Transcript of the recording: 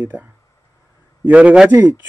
여러 가지.